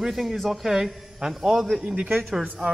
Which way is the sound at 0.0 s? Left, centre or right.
Centre.